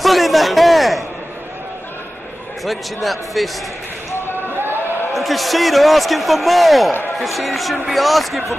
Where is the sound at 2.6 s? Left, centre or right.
Centre.